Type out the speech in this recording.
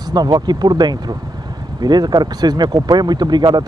Não, vou aqui por dentro. Beleza? Quero que vocês me acompanhem. Muito obrigado.